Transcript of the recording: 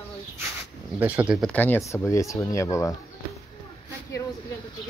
Да что ты под конец с собой весело не было. Какие розы, глянь, какие.